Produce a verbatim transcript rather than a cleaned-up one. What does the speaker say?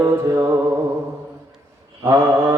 আয়োজন।